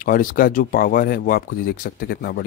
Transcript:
और इसका जो पावर है वो आप खुद ही देख सकते हैं कितना बढ़िया।